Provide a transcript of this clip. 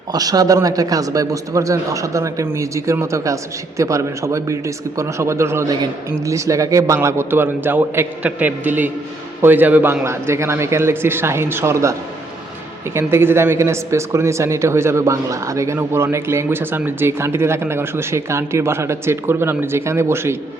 অসাধারণ একটা কাজ ভাই, বুঝতে পারছেন? অসাধারণ একটা মিউজিকের মতো কাজ শিখতে পারবেন। সবাই ভিডিওটা স্কিপ করেন, সবাই দর্শক দেখেন। ইংলিশ লেখাকে বাংলা করতে পারবেন, যাও একটা ট্যাপ দিলেই হয়ে যাবে বাংলা। যেখানে আমি এখানে লিখছি শাহিন সর্দার, এখান থেকে যদি আমি এখানে স্পেস করে নিই চাই, এটা হয়ে যাবে বাংলা। আর এখানে উপর অনেক ল্যাঙ্গুয়েজ আছে, আপনি যে কান্ট্রিতে থাকেন না কেন শুধু সেই কান্ট্রির ভাষাটা সেট করবেন আপনি যেখানে বসেই।